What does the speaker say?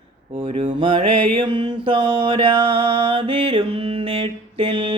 ഒരു മഴയും തോരാതിരുന്നിട്ടില്ല.